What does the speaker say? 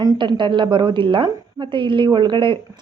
ಅಂಟಂಟೆಲ್ಲ ಬರೋದಿಲ್ಲ. ಮತ್ತು ಇಲ್ಲಿ ಒಳಗಡೆ.